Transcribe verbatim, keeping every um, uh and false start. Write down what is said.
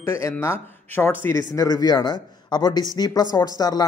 എന്ന ഷോർട്ട് സീരീസിന്റെ റിവ്യൂ ആണ്. അപ്പോൾ ഡിസ്നി പ്ലസ് ഹോട്ട്സ്റ്റാറിലാണ്.